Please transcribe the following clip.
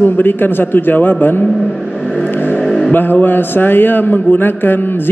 Memberikan satu jawaban bahwa saya menggunakan.